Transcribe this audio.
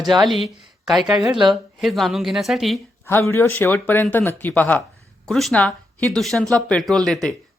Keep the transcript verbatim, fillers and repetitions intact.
मजा आली. काय काय घडलं हे जाणून घेण्यासाठी हा व्हिडिओ शेवटपर्यंत नक्की पहा. कृष्णा ही दुष्यंतला पेट्रोल देते.